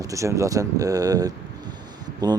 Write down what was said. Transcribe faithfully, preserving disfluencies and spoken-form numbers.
Muhteşem zaten e, bunun.